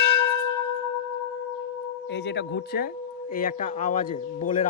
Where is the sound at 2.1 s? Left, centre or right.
Left.